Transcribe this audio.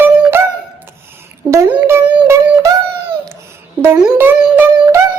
டும் டும் டும் டும் டும் டும் டும் டும் டும்.